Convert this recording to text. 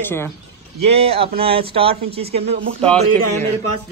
ये अपना star finches के मुख्तलिफ ब्रीड है मेरे पास।